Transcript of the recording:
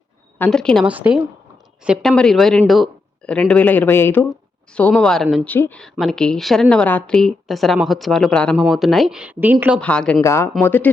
అందరికీ నమస్తే. సెప్టెంబర్ 22, 2025 సోమవారం నుంచి మనకి శరన్నవరాత్రి దసరా మహోత్సవాలు ప్రారంభమవుతున్నాయి. దీంట్లో భాగంగా మొదటి